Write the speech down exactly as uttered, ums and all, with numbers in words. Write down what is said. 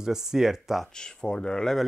The C R Touch for the level.